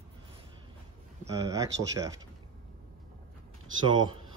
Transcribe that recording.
axle shaft. So